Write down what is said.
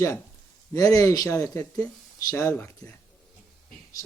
Nereye işaret etti? Seher vaktine.